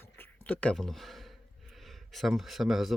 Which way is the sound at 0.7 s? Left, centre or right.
Centre.